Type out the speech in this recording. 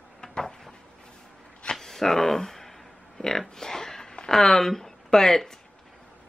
So yeah. But